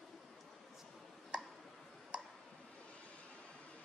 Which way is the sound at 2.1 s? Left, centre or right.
Right.